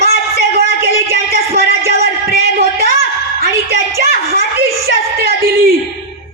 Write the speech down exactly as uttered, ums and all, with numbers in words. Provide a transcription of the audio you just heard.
माणसे गोळा केली ज्यांच्या स्वराज्यावर प्रेम होतं आणि त्यांच्या हाती शस्त्र दिली.